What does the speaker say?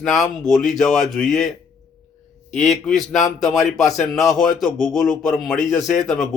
નામ બોલી જવા જોઈએ. 21 નામ તમારી પાસે ન હોય તો ગૂગલ ઉપર મળી જશે. તમે.